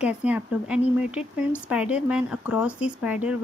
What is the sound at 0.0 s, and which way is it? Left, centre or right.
Speech, centre.